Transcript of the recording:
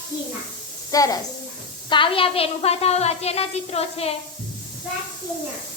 સરસ. કાવ્યાબેન, ઊભા થાવ. આ શેના ચિત્રો છે?